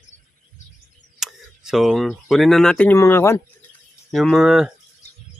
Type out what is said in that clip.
So, kunin na natin yung mga kwan. Yung mga.